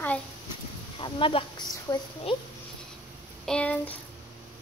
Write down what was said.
I have my box with me, and